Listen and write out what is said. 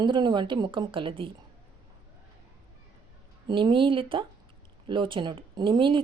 చంద్రుని వంటి ముఖం కలది. నిమీలిత లోచనుడు.